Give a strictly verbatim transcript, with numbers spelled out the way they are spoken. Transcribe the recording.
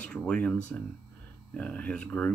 Williams and uh, his group.